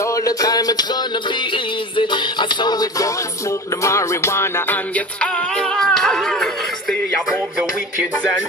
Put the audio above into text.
All the time it's gonna be easy. I saw it go. Smoke the marijuana and get high. Stay above the wickeds and